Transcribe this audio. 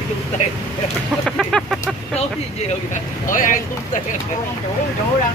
Thu tiền. Nói gì nhiều vậy? Hỏi ai thu tiền? Chủ đang.